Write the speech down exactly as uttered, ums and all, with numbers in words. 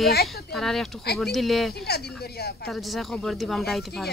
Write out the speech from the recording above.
তারা একটু খবর দিলে তারা যে খবর দিব আমরা আইতে পারবো।